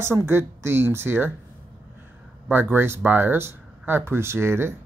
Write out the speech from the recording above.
Some good themes here by Grace Byers. I appreciate it.